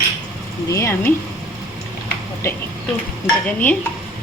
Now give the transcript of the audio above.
দিয়ে আমি ওটা একটু ভেজে নিয়ে।